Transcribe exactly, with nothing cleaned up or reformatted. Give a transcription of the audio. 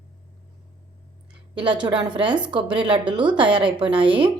ఇలా చూడండి ఫ్రెండ్స్, కొబ్బరి లడ్డులు తయారైపోయినాయి.